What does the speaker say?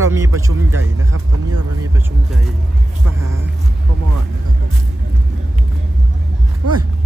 เรามีประชุมใหญ่นะครับ วันนี้เรามีประชุมใหญ่ มาหาพ่อมอดนะครับผม โอ้ย